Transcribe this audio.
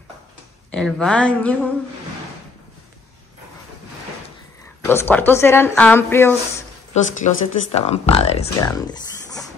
El baño. Los cuartos eran amplios. Los closets estaban padres, grandes.